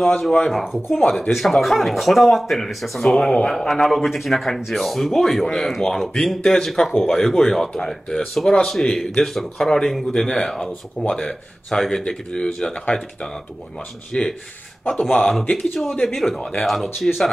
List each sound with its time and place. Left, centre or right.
0.0 s speech: centre
0.9 s speech: centre
3.1 s speech: centre
3.5 s speech: centre
15.6 s speech: centre
16.3 s speech: centre
16.6 s speech: centre